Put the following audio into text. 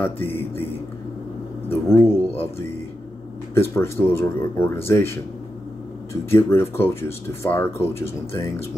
The rule of the Pittsburgh Steelers organization to get rid of coaches, to fire coaches when